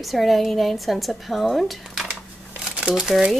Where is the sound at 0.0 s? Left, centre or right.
Centre.